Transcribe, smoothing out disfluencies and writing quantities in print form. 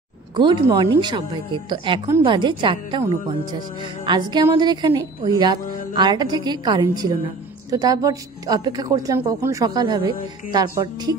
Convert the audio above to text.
Good morning সবাইকে। তো এখন বাজে 4:49। আজকে আমাদের এখানে ওই রাত 2:30 থেকে কারেন্ট ছিল না। তো তারপর অপেক্ষা করছিলাম কখন সকাল হবে। তারপর ঠিক